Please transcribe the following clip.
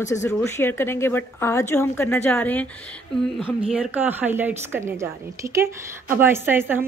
से ज़रूर शेयर करेंगे। बट आज जो हम करना जा रहे हैं, हम हेयर का हाइलाइट्स करने जा रहे हैं, ठीक है। अब आहिस्ता आहिस्ता हम।